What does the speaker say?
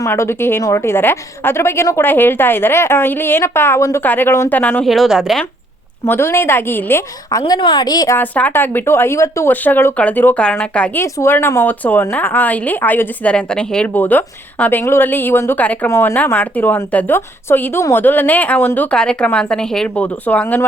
ಮಾಡೋದಕ್ಕೆ ಏನು ಹೊರಟಿದ್ದಾರೆ, ಅದ್ರ ಬಗ್ಗೆನೂ ಕೂಡ ಹೇಳ್ತಾ ಇದ್ದಾರೆ. ಇಲ್ಲಿ ಏನಪ್ಪ ಆ ಒಂದು ಕಾರ್ಯಗಳು ಅಂತ ನಾನು ಹೇಳೋದಾದರೆ, ಮೊದಲನೇದಾಗಿ ಇಲ್ಲಿ ಅಂಗನವಾಡಿ ಸ್ಟಾರ್ಟ್ ಆಗಿಬಿಟ್ಟು 50 ವರ್ಷಗಳು ಕಳೆದಿರೋ ಕಾರಣಕ್ಕಾಗಿ ಸುವರ್ಣ ಮಹೋತ್ಸವವನ್ನು ಇಲ್ಲಿ ಆಯೋಜಿಸಿದ್ದಾರೆ ಅಂತಲೇ ಹೇಳ್ಬೋದು. ಬೆಂಗಳೂರಲ್ಲಿ ಈ ಒಂದು ಕಾರ್ಯಕ್ರಮವನ್ನು ಮಾಡ್ತಿರುವಂಥದ್ದು. ಸೊ ಇದು ಮೊದಲನೇ ಒಂದು ಕಾರ್ಯಕ್ರಮ ಅಂತಲೇ ಹೇಳ್ಬೋದು. ಸೊ ಅಂಗನವಾಡಿ.